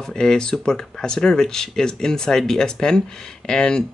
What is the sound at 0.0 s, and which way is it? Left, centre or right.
Speech, centre.